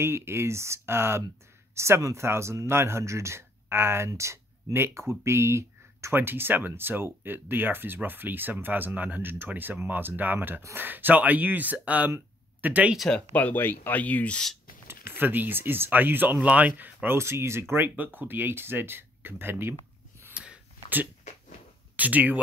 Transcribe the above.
Is 7,900 and Nick would be 27. So the Earth is roughly 7,927 miles in diameter. So I use the data, by the way, I use for these is I use online. I also use a great book called the A to Z Compendium to do.